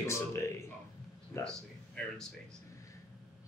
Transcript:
Pixabay. Oh, let's see. Aerospace.